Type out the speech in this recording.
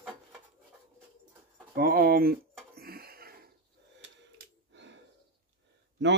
But